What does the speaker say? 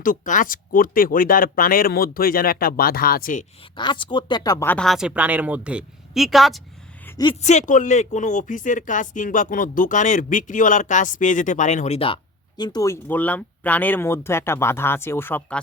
কিন্তু কাজ করতে হরিদার প্রাণের মধ্যেই যেন একটা বাধা আছে। কাজ করতে একটা বাধা আছে প্রাণের মধ্যে। কি কাজ? ইচ্ছে করলে কোনো অফিসের কাজ কিংবা কোনো দোকানের বিক্রিওয়ালার কাজ পেয়ে যেতে পারেন হরিদা, কিন্তু ওই বললাম প্রাণের মধ্যে একটা বাধা আছে, ও সব কাজ।